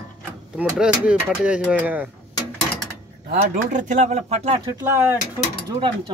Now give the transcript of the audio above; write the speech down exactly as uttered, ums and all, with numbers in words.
ତୁମ ଡ୍ରେସ୍ ବି ଫାଟି ଯାଇଛି ଭାଇନା। ହଁ, ଡ୍ୟୁଟିରେ ଥିଲା ବେଲେ ଫାଟଲା ଠୁଟଲା ଯୋଉଟା।